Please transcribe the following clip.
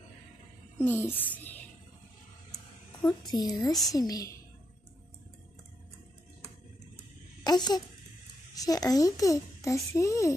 Neyse. Kutuyu şimdi. Şey öyle de.